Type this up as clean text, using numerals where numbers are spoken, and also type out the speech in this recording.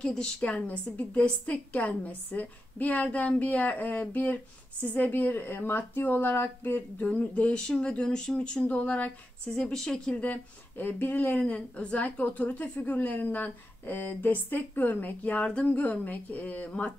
Ediş gelmesi, bir destek gelmesi, bir yerden bir yer, bir size bir maddi olarak bir değişim ve dönüşüm içinde olarak size bir şekilde birilerinin, özellikle otorite figürlerinden destek görmek, yardım görmek, maddi